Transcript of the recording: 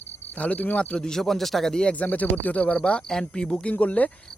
তাহলে তুমি মাত্র 250 টাকা দিয়ে এক্সাম ব্যাচে ভর্তি হতে পারবা। And pre booking করলে